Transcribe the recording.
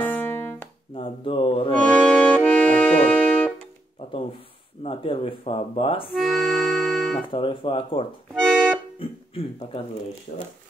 На до, ре аккорд. Потом на первый фа бас, на второй фа аккорд. Показываю еще раз.